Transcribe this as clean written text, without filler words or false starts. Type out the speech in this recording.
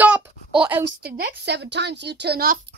Stop, or else the next 7 times you turn off,